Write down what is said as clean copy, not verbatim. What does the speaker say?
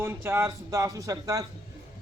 4 सुद्धा असू शकतात.